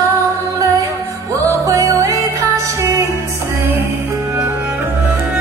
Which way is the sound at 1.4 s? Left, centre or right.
Right.